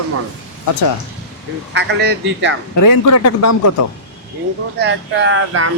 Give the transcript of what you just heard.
আচ্ছা, থাকলে দিতাম। রেইনকোট একটা দাম কত? রেইনকোট একটা দাম।